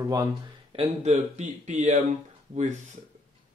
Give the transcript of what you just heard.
1 and the PM with.